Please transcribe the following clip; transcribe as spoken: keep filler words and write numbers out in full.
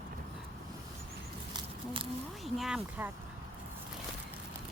โอ้ย งามคัก